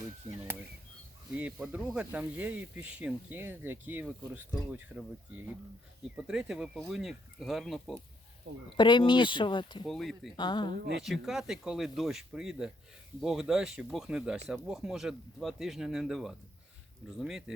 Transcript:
Ви кинули. І по-друге, там є і піщинки, які використовують хробаки. І по-третє, ви повинні гарно Перемішувати. полити. А. Не чекати, коли дощ прийде, Бог дасть чи Бог не дасть. А Бог може 2 тижні не давати. Розумієте?